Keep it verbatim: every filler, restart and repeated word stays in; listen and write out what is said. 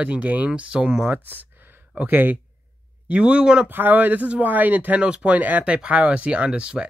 Games so much. Okay, you really want to pirate? This is why Nintendo's putting anti-piracy on the Switch.